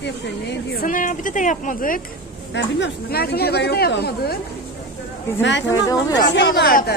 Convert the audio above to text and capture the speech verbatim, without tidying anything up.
Yapıyor, ne diyor? Sana abi de yapmadık. Ben bilmiyorum. Meltem ablada da yapmadık. Meltem Bizim köyde oluyor. ablamda şey vardı.